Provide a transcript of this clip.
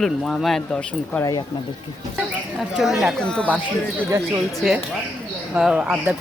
চলুন মহামায়ার দর্শন করাই আপনাদেরকে। আর চলুন, এখন তো বাসন্তী পূজা চলছে। আদ্যা।